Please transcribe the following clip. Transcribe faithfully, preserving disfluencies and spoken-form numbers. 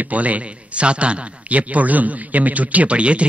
போலே சாத்தான் எப்பொழுதும் எம்மை சுற்றியபடியே.